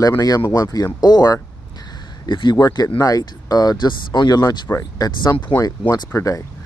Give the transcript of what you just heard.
11 a.m. and 1 p.m. Or if you work at night, just on your lunch break at some point once per day.